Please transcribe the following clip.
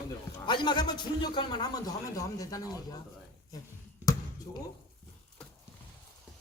마지막에 한번 주는 역할만 한 번 더 하면 된다는 얘기야. 예. 주고.